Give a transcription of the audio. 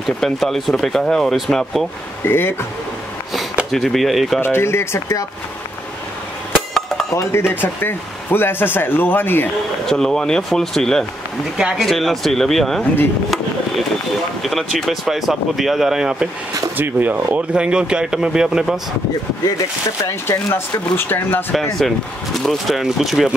के 45 रुपए का है। और इसमें आपको एक जी जी भैया एक आ रहा है। स्टील देख सकते हैं आप, क्वालिटी देख सकते हैं, फुल एसएस है, लोहा नहीं है। अच्छा लोहा नहीं है, फुल स्टील है, क्या स्टेनलेस स्टील है भैया है। जी ये देखिए कितना चीपेस्ट प्राइस आपको दिया जा रहा है यहाँ पे। जी भैया और दिखाएंगे और क्या आइटम है भैया अपने पास? ये देख सकते हैं, पेन स्टैंड बना सकते हैं, ब्रूश स्टैंड बना सकते हैं, pen stand, brush stand, कुछ भी।